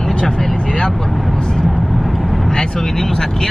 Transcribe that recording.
Mucha felicidad porque pues a eso vinimos aquí.